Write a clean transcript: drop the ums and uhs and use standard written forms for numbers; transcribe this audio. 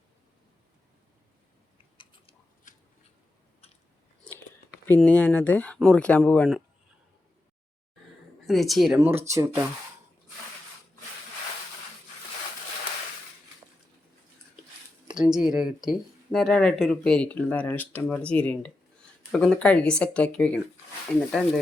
പിന്നെ ഞാനത് മുറിക്കാൻ പോവാണ്. അത് ചീര മുറിച്ചു കേട്ടോ. ഇത്രയും ചീര കിട്ടി. ധാരാളമായിട്ടൊരു ഉപ്പേരിക്കുള്ളൂ. ധാരാളം ഇഷ്ടം പോലെ ചീരയുണ്ട്. അതൊക്കെ ഒന്ന് കഴുകി സെറ്റാക്കി വെക്കണം. എന്നിട്ട് എന്ത്.